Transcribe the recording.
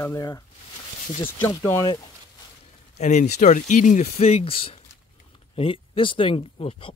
Down there. He just jumped on it, and then he started eating the figs. And this thing was